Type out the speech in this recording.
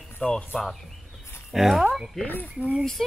Da spát. Jo. Okay? No musí.